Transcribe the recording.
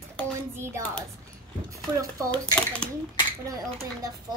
OMG Dolls. For the first opening, we're gonna open the